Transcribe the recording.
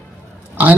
ఆయన.